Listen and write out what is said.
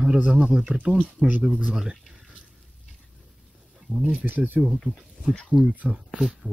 Розогнали притон на ЖД вокзалі. Вони після цього тут кучкуються толпою.